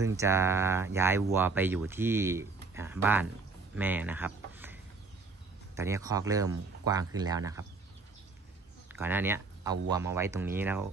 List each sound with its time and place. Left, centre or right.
0.0 s speech: centre
5.8 s speech: centre
8.9 s speech: centre